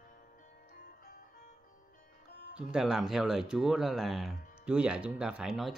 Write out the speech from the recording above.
Chúng ta làm theo lời Chúa, đó là Chúa dạy chúng ta phải nói.